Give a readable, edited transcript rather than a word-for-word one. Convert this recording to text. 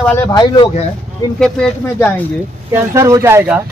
वाले भाई लोग हैं, इनके पेट में जाएंगे, कैंसर हो जाएगा।